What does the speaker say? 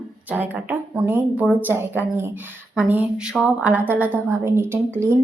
জায়গাটা অনেক বড় জায়গা নিয়ে, মানে সব আলাদা আলাদাভাবে neat and clean.